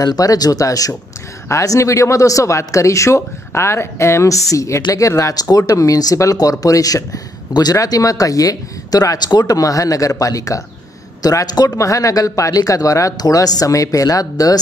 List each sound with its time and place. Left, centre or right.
0.0 s speech: left
9.2 s speech: left
11.2 s speech: left